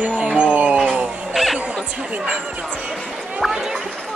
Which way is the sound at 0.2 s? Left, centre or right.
Right.